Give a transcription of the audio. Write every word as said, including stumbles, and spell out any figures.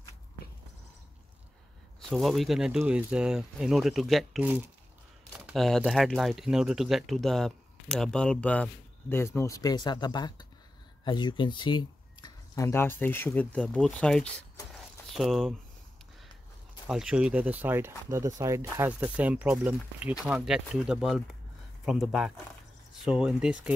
So what we're gonna do is, uh, in order to get to uh, the headlight, in order to get to the uh, bulb, uh, there's no space at the back, as you can see, and that's the issue with the both sides. So I'll show you the other side. The other side has the same problem. You can't get to the bulb from the back. So in this case,